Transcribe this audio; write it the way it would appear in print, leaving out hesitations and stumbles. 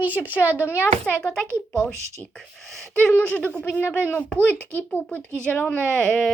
Mi się przyda do miasta jako taki pościg. Też muszę dokupić na pewno płytki, półpłytki zielone.